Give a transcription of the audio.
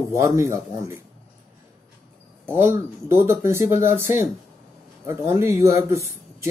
Warming up only. Although the principles are same, but only you have to